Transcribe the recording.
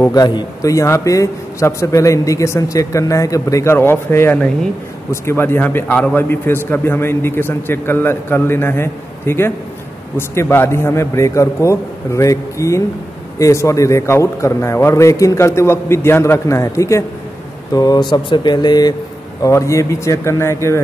होगा ही। तो यहाँ पे सबसे पहले इंडिकेशन चेक करना है कि ब्रेकर ऑफ है या नहीं। उसके बाद यहाँ पे RYB phase का भी हमें इंडिकेशन चेक कर लेना है, ठीक है। उसके बाद ही हमें ब्रेकर को रेकआउट करना है, और रेकिन करते वक्त भी ध्यान रखना है, ठीक है। तो सबसे पहले और ये भी चेक करना है कि